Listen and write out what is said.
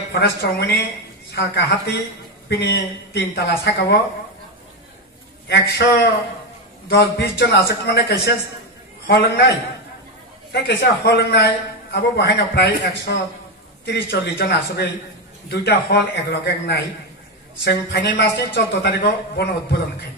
Forest Chowmuhani Salka Hati bini tin tala sakao 110-20 jon achuk mane kaisa hall wngnai, tei kaisa hall wngnai, abo bo haino prai 130-40 jon achugwi duita hall ekloge wngnai. Chwng phainai masni 14 tarikho bono udbodhon khainai.